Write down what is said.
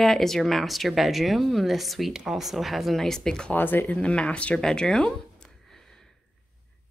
Is your master bedroom. This suite also has a nice big closet in the master bedroom.